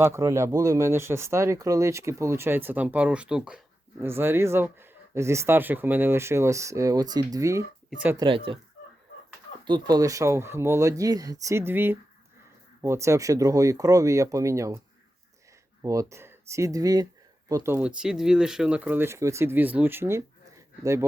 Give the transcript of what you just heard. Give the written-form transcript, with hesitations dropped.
Два кроля. Були в мене ще старі кролички, виходить, там пару штук зарізав. Зі старших у мене лишилось оці дві і ця третя. Тут полишав молоді, ці дві. О, це взагалі другої крові я поміняв. От, ці дві, потім ці дві лишив на кролички, оці дві злучені. Дай Бог.